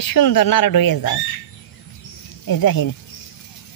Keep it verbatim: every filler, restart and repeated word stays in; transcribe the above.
সুন্দর নাড়ু হয়ে যায়। এই দেখেন।